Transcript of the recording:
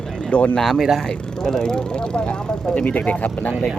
โดนน้ำไม่ได้ ก็เลยอยู่แค่จุดนี้ก็จะมีเด็กๆครับมานั่งเล่น